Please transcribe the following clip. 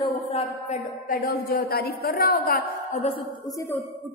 वो फ्रा पेडोल्फ जो तारीफ कर रहा होगा और बस उसे तो।